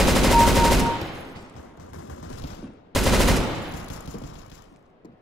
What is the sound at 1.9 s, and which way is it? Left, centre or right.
Gunshot, left.